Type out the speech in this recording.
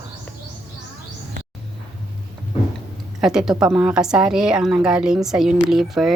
At ito pa mga kasari ang nanggaling sa Unilever.